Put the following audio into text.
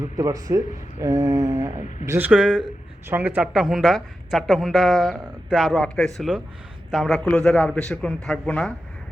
ঢুকতে পারছি। বিশেষ করে সঙ্গে চারটা হুন্ডাতে আরও আটকাইছিল। তা আমরা ক্লোজারে আর বেশিক্ষণ থাকবো না।